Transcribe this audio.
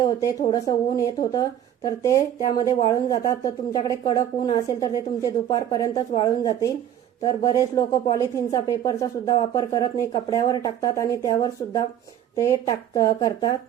होते, थोडंसं ऊन येत होतं तर ते त्यामध्ये वाळून जातात. तर तुमच्याकडे कडक ऊन असेल तर ते तुमचे दुपारपर्यंतच वाळून जातील. तर बरेच लोक पॉलिथिनचा पेपरचा सुद्धा वापर करत नाही, कपड्यावर टाकतात आणि त्यावर सुद्धा ते करतात.